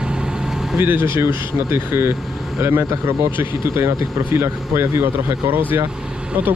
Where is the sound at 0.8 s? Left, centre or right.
Right.